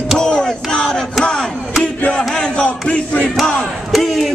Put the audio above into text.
Poor is not a crime. Keep your hands off Peachtree Pine.